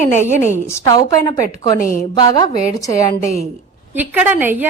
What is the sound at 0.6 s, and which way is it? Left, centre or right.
A woman's voice, centre.